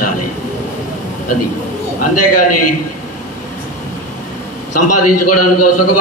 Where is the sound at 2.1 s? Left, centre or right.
Left.